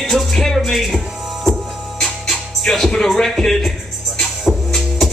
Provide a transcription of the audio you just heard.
Took care of me. Just for the record.